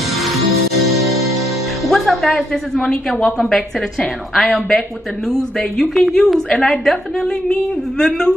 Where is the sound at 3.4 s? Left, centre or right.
Centre.